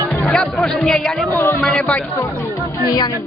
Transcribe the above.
Я не можу, у мене батько. Ні, я не.